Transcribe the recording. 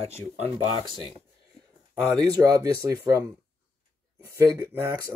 At you unboxing. These are obviously from Figmax.